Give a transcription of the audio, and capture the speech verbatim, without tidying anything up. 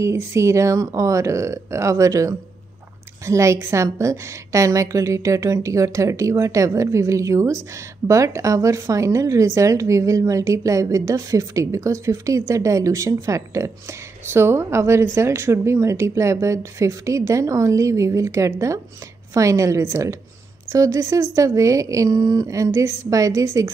Serum or uh, our uh, like sample ten microliter, twenty or thirty, whatever we will use, but our final result we will multiply with the fifty, because fifty is the dilution factor. So our result should be multiplied by fifty, then only we will get the final result. So this is the way in, and this by this example.